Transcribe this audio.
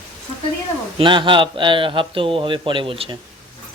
সবটা দিয়ে দেবো? না, হাফ হাফ তো হবে পরে বলছে।